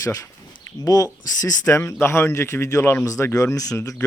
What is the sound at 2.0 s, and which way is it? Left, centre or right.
Speech, left.